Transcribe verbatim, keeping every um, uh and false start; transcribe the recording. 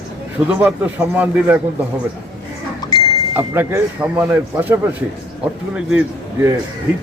শুধুমাত্র সম্মান দিলে এখন তো হবে না, আপনাকে সম্মানের পাশাপাশি অর্থনীতির যে ভিত।